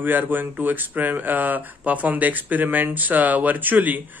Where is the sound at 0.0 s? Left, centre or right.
Right.